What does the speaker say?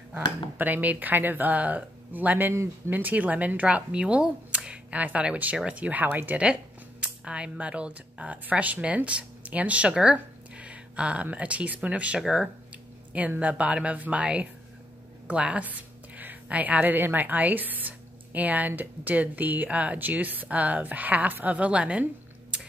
But I made kind of a minty lemon drop mule, and I thought I would share with you how I did it. I muddled fresh mint and sugar, a teaspoon of sugar in the bottom of my glass. I added in my ice and did the juice of half of a lemon.